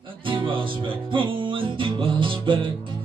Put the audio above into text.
En die was weg, oh, en die was weg.